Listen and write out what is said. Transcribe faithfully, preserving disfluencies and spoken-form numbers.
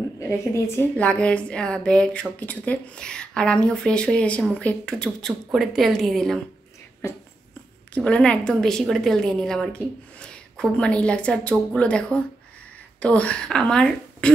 রেখে দিয়েছি, luggage, bag সব কিছুতে। আর আমিও ফ্রেশ হয়ে এসে মুখে একটু চুপচুপ করে তেল দিয়ে দিলাম, কি বলে না, একদম বেশি করে তেল দিয়ে নিলাম আর কি, খুব মানে ই লাগছে। আর চোখগুলো দেখো তো আমার।